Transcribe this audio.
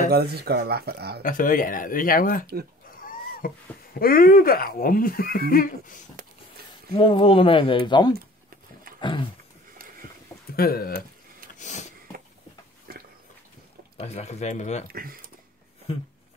I just gotta laugh at that. That's what we're getting at the shower. Ooh, got that one. One with all the mayonnaise on. That's like the same, isn't it?